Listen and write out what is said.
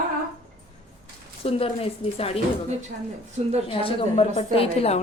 सुंदर नेसली साडी, हे बघा. छान आहे, सुंदर. हे अशी कंबरपट्टी इथे लावून.